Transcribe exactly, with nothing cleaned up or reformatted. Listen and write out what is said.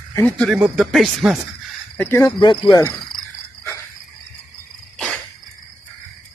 I need to remove the face mask. I cannot breathe well.